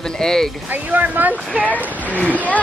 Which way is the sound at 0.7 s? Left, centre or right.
Right.